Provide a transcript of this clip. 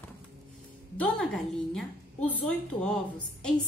Dona Galinha, os 8 ovos em